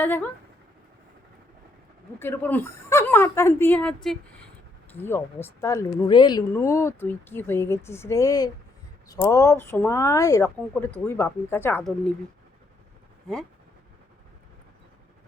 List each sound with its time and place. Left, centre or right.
0.0 s speech: centre
2.1 s speech: centre